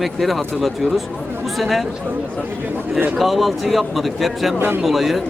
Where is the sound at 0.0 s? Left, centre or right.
Centre.